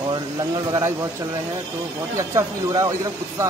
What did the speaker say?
और लंगर वगैरह भी बहुत चल रहे हैं, तो बहुत ही अच्छा फील हो रहा है और एकदम उत्साह।